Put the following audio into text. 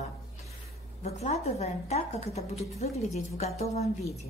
Выкладываем так, как это будет выглядеть в готовом виде.